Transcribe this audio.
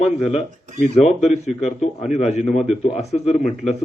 झाला, मी जबाबदारी स्वीकारतो आणि राजीनामा देतो, असं जर म्हटलं.